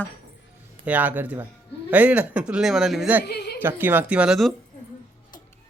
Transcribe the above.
हे आ करते बाय. तुला नाही म्हणाली मी, जाय चक्की मागती मला तू.